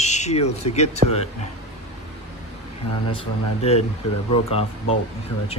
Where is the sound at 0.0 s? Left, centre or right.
Left.